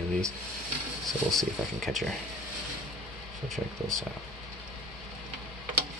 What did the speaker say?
Of these. So we'll see if I can catch her. So check this out.